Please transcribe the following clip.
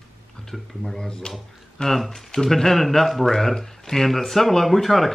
I put my glasses off. The banana nut bread. And at 7-Eleven, we try to